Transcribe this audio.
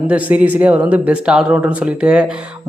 இந்த சீரீஸ்லேயே அவர் வந்து பெஸ்ட் ஆல்ரவுண்டர்னு சொல்லிட்டு.